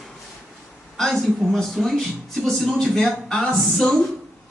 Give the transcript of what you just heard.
As informações se você não tiver a ação.